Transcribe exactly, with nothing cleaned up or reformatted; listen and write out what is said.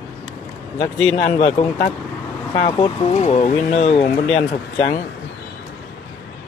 Jack zin ăn vào công tắc pha cốt cũ của Winner gồm bút đen sọc trắng.